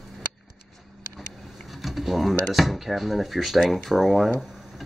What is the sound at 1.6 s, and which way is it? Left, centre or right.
Drawer open or close, centre.